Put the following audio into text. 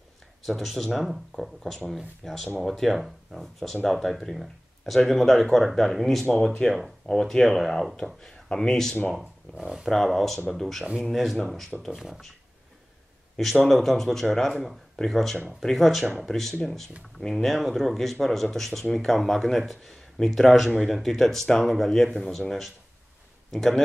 Zato što znamo ko smo mi. Ja sam ovo tijelo. Sad sam dao taj primjer. A sad idemo dalje, korak dalje. Mi nismo ovo tijelo. Ovo tijelo je auto. A mi smo prava osoba, duša. Mi ne znamo što to znači. I što onda u tom slučaju radimo? Prihvaćamo. Prihvaćamo, prisiljeni smo. Mi nemamo drugog izbora zato što smo mi kao magnet, mi tražimo identitet, stalno ga lijepimo za nešto. I kad